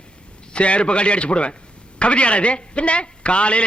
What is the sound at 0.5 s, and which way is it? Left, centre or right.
A man's voice, left.